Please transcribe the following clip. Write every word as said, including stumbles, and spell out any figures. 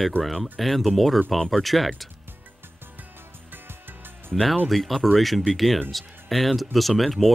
Diagram and the mortar pump are checked. Now the operation begins and the cement mortar.